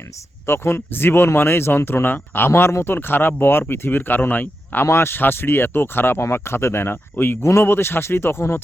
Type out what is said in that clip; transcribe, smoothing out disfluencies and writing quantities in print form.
তখন জীবন মানেই যন্ত্রণা। আমার মতন খারাপ বর পৃথিবীর কারো নাই, আমার শাশুড়ি এত খারাপ, আমার খাতে দেয় না। ওই গুণবতী শাশুড়ি তখন হচ্ছে।